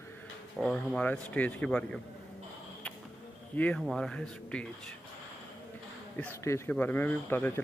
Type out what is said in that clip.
और हमारा स्टेज की बारी अब, ये हमारा है स्टेज। इस स्टेज के बारे में भी बताते चले।